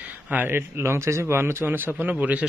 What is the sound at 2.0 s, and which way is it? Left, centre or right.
Speech, right.